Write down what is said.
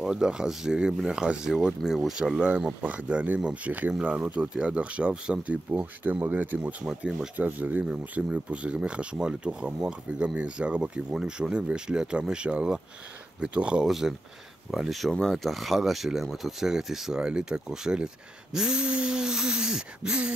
עוד החזירים בני חזירות מירושלים, הפחדנים, ממשיכים לענות אותי עד עכשיו. שמתי פה שתי מגנטים עוצמתיים בשתי הצדדים, הם עושים לי פה זרמי חשמל לתוך המוח וגם איזה ארבע כיוונים שונים, ויש לי אטמי שעווה בתוך האוזן. ואני שומע את החרא שלהם, התוצרת ישראלית הכושלת.